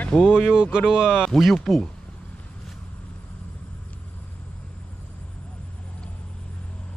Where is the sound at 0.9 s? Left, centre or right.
Centre.